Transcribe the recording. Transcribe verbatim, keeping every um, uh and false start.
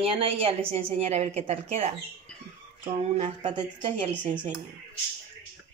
Mañana ya les enseñaré a ver qué tal queda. Con unas patatitas ya les enseño.